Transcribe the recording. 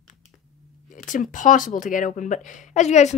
It's impossible to get open, but as you guys can